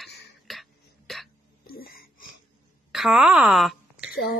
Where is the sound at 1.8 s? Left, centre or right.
Left.